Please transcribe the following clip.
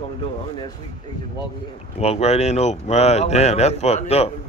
On the door. I'm in there sleep. They just walk in. Walk right in over. Right, damn, that's fucked up.